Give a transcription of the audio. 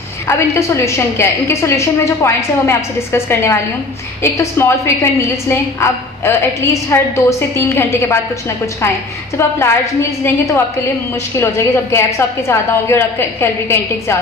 अब इनके सोल्यूशन क्या है? इनके सोल्यूशन में जो पॉइंट्स हैं वो मैं आपसे डिस्कस करने वाली हूँ। एक तो small frequent meals लें आप, एटलीस्ट हर 2 से 3 घंटे के बाद कुछ ना कुछ खाएं। जब आप लार्ज मील्स लेंगे तो आपके लिए मुश्किल हो जाएगी, जब गैप्स आपके ज़्यादा होंगे और आपका कैलोरी का इंटेक ज़्यादा।